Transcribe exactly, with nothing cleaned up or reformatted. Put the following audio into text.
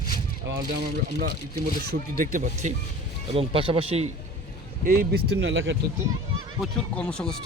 আমরা আমরা ইতিমধ্যে শুটকি দেখতে পাচ্ছি এবং পাশাপাশি এই বিস্তীর্ণ এলাকাটাতে প্রচুর কর্মসংস্থান।